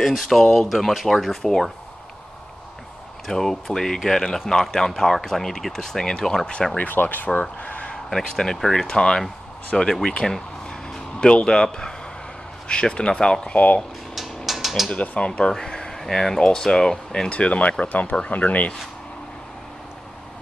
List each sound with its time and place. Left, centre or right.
0.0 s speech: centre
3.3 s speech: centre
6.8 s speech: left
7.6 s a sound: left
8.2 s speech: centre
9.7 s speech: centre
10.0 s speech: left
14.1 s a sound: centre
14.9 s speech: left
15.5 s speech: centre
17.3 s speech: left
17.8 s speech: left
18.3 s speech: left